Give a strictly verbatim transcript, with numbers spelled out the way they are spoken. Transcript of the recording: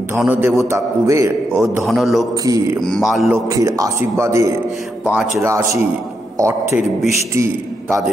ধনদেবতা কুবের ও ধনলক্ষ্মী মা লক্ষ্মীর আশীর্বাদে পাঁচ রাশি অর্থের বৃষ্টি তাদের।